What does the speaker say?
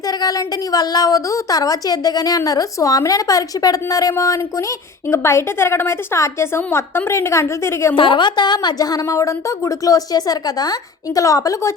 తిరగాలంటే నీ వల్ల అవ్వదు, తర్వాత చేద్దాగానే అన్నారు. స్వామి నన్ను పరీక్ష పెడుతున్నారేమో అనుకుని ఇంకా బయట తిరగడం అయితే స్టార్ట్ చేసాము. మొత్తం 2 గంటలు తిరిగాము. తర్వాత మధ్యాహ్నం అవడంతో గుడి క్లోజ్ చేశారు కదా, ఇంకా లోపలికి.